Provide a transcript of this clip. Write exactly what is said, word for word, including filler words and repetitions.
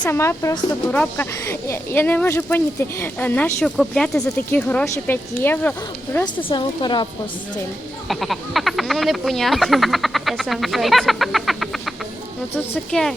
Сама просто коробка. Я, я не можу поняти, е, на що купляти за такі гроші п'ять євро просто саму коробку з цим. Ну, непонятно. Я сам в шоці. Ну, тут цукерки.